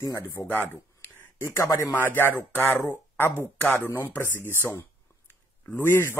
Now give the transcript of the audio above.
Tin advogadu. I kaba di majadu karu a bokadu na un pirsigison. Luís